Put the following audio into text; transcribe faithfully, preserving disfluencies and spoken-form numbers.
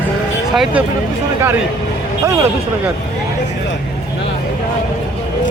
Side দিয়ে পিছনে গাড়ি, ওই বলে পিছনে গাড়ি।